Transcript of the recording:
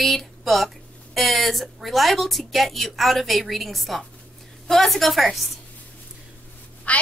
Read book is reliable to get you out of a reading slump? Who wants to go first?